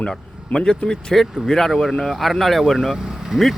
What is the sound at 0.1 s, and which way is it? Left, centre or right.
Speech, centre.